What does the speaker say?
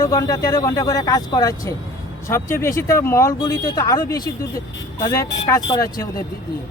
ঘন্টা 13 ঘন্টা করে কাজ করাচ্ছে। সবচেয়ে বেশি তো মলগুলিতে তো আরও বেশি দূর তবে কাজ করাচ্ছে ওদের দিয়ে।